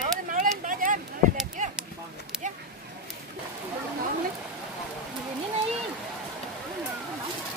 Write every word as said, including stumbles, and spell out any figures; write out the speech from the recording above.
Mau lên, mau lên, ba cho em. Đẹp chưa? Như này.